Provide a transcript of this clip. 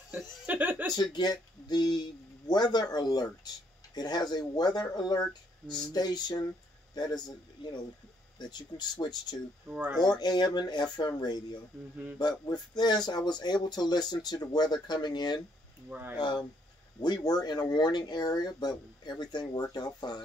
To get the weather alert. It has a weather alert station that is, you know, that you can switch to, or AM and FM radio. But with this, I was able to listen to the weather coming in. Right. We were in a warning area, but everything worked out fine.